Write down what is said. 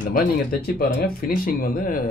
இந்த மாதிரி நீங்கள் தைச்சி பாருங்கள், ஃபினிஷிங் வந்து.